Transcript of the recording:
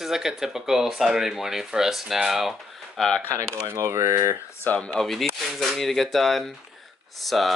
This is like a typical Saturday morning for us now. Kind of going over some LVD things that we need to get done. So,